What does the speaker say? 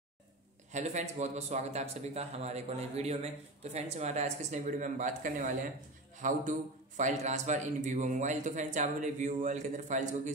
Hello friends, बहुत बहुत स्वागत है आप सभी का हमारे एक नई वीडियो में। तो फ्रेंड्स, हमारे आज के इस नई वीडियो में हम बात करने वाले हैं how to file transfer in Vivo mobile. तो फ्रेंड्स, आप अपने वीवो मोबाइल के अंदर फाइल्स को किस